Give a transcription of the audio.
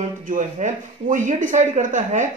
जो है वो ये डिसाइड करता है।